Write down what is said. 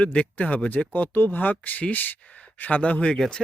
দেখতে হবে যে কত ভাগ শীষ সাদা হয়ে গেছে।